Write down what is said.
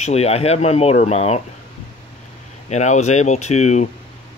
Actually, I have my motor mount, and I was able to